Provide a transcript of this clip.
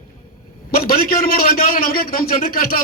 ಮತ್ತೆ ಬದುಕೇನು ಮಾಡೋದು? ಹಂಗಾದ್ರೆ ನಮಗೆ ನಮ್ಮ ಜನರಿಗೆ ಕಷ್ಟ.